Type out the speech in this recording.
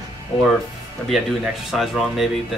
Or maybe I do an exercise wrong, maybe.